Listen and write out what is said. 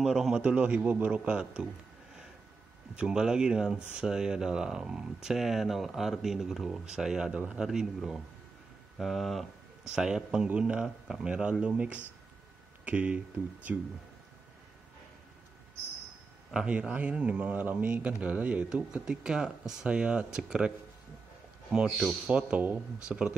Warahmatullahi wabarakatuh. Jumpa lagi dengan saya dalam channel Ardi Nugroho. Saya adalah Ardi Nugroho. Saya pengguna kamera Lumix G7. Akhir-akhir ini mengalami kendala, yaitu ketika saya cekrek mode foto seperti